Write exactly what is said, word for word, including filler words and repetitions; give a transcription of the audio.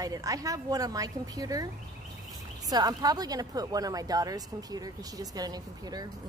I have one on my computer, so I'm probably gonna put one on my daughter's computer because she just got a new computer.